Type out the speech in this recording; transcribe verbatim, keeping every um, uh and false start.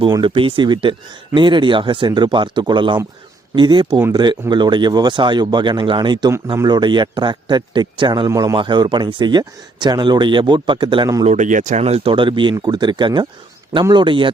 கொண்டு பேசிவிட்டு நேரடியாக சென்று பார்த்து கொள்ளலாம். இதே போன்று உங்களுடைய விவசாய உபகரணங்கள் அனைத்தும் நம்மளுடைய tractor tech channel மூலமாக விற்பனை செய்ய சேனலுடைய போர்ட் பக்கத்தில் நம்மளுடைய சேனல் தொடர்பு எண் கொடுத்துருக்காங்க. நம்மளுடைய.